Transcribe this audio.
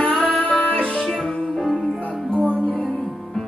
Вагоне.